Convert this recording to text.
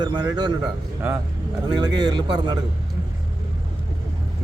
വന്നിട്ടാ. ആ. അത് നിങ്ങളെ കയറിൽ പറന്നെടുക്കും.